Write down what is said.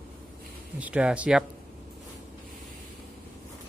Ini sudah siap.